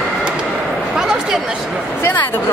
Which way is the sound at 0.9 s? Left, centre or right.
Centre.